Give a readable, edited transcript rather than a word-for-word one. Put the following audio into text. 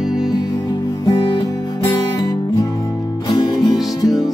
Do you still